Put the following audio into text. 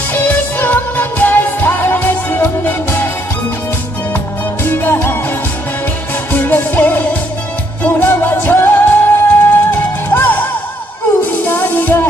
지울 수 없는 걸, 사랑할 수 없는 걸, 우리 나이가 뜨겁게 돌아와줘. 우리 나이가.